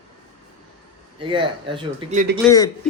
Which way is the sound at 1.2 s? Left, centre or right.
Centre.